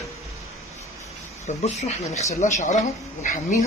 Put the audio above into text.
طب بصوا إحنا نغسل لها شعرها ونحميها.